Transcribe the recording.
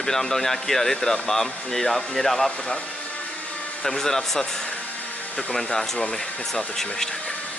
By nám dal nějaký rady, teda vám, mě dává pořád, tak můžete napsat do komentářů a my něco natočíme ještě tak.